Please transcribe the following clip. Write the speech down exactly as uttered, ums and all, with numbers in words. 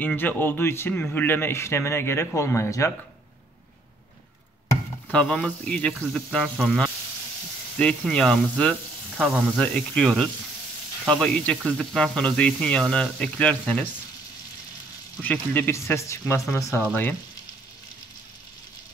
İnce olduğu için mühürleme işlemine gerek olmayacak. Tavamız iyice kızdıktan sonra zeytinyağımızı tavamıza ekliyoruz. Tava iyice kızdıktan sonra zeytinyağını eklerseniz bu şekilde bir ses çıkmasını sağlayın.